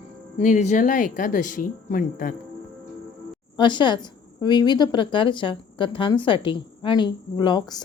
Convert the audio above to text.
निर्जला एकादशी म्हणतात. अशाच विविध प्रकारच्या कथांसाठी आणि व्लॉग्स.